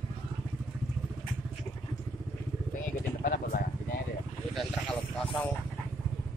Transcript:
Kita ngikutin depan apa belakang? Ini aja ya. Udah ntar kalau kosong.